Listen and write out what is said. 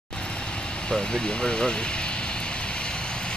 For a video, very, very.